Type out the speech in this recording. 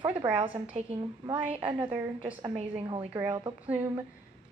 For the brows, I'm taking my another just amazing holy grail, the Plume.